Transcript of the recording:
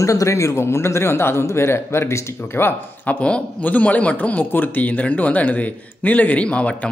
முண்டந்துறைன்னு இருக்கும். முண்டந்துறை வந்து அது வந்து வேறு வேறு டிஸ்ட்ரிக்ட். ஓகேவா? அப்போது முதுமலை மற்றும் முக்குருத்தி இந்த ரெண்டும் வந்து என்னது? நீலகிரி மாவட்டம்.